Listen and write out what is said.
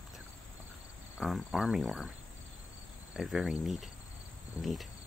Armyworm. A very neat, neat